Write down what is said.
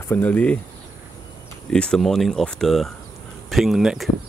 Definitely, it's the morning of the Pinkneck